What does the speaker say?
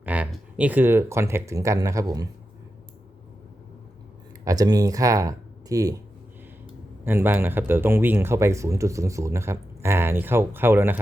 นี่คือ contact ถึงกันนะครับผม อาจจะมีค่าที่นั่นบ้างนะครับ แต่ต้องวิ่งเข้าไป 0.00 นะครับ นี่เข้าแล้วนะครับ